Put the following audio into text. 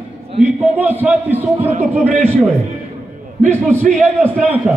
I ko god shvati suprotno, pogrešio je. Mi smo svi jedna stranka.